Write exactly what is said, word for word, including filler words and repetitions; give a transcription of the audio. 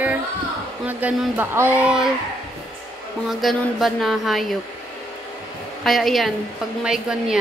Mga ganun ba, owl, mga ganun ba na hayop. Kaya ayan, pag may ganyan.